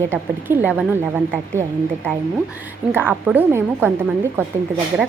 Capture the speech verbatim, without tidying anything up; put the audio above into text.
అయ్యేటప్పటికి eleven eleven thirty అయింది time. ఇంకా అప్పుడు మేము కొంతమంది కొత్త ఇంటి దగ్గర.